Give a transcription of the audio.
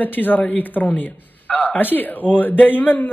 التجارة الإلكترونية. عرفتي دائما.